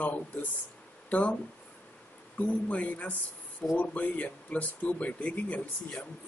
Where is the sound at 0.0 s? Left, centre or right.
Left.